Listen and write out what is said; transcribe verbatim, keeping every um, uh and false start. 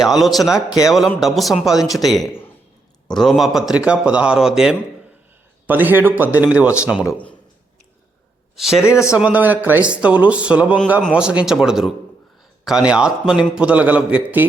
ఆలోచన కేవలం డబ్బు సంపాదించుటయే. రోమాపత్రిక పదహారో అధ్యాయం పదిహేడు పద్దెనిమిది వచనములు. శరీర సంబంధమైన క్రైస్తవులు సులభంగా మోసగించబడుదురు, కానీ ఆత్మ నింపుదల గల వ్యక్తి.